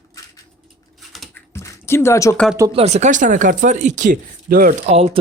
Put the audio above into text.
Kim daha çok kart toplarsa, kaç tane kart var? 2, 4, 6,